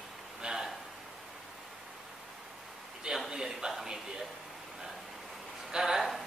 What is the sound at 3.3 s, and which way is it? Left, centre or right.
Speech, centre.